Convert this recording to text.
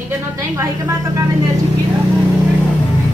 Que no tengo, así que me va a tocar vender chiquito.